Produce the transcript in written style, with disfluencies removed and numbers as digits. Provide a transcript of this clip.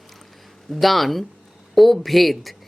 দান ও ভেদ।